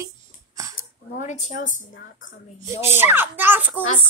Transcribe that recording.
Monatel's not coming. No Shut up, Noscles.